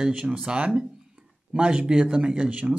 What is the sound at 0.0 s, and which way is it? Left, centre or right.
Speech, centre.